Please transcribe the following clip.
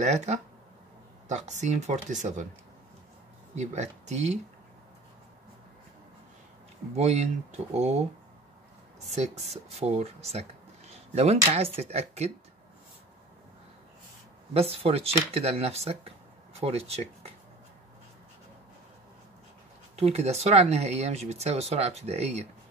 3 تقسيم 47، يبقى T 0.064 second. لو انت عايز تتأكد بس for check كده لنفسك، for check، تقول كده السرعة النهائية مش بتساوي سرعة ابتدائية.